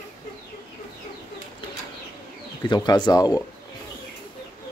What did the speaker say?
Aqui tem um casal, ó.